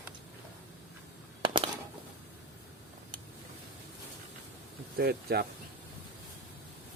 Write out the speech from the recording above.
มิเตอร์จับ